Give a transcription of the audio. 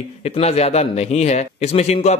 इतना ज्यादा नहीं है। इस मशीन को आप